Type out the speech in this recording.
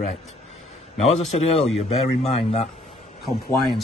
Now, as I said earlier, bear in mind that compliance.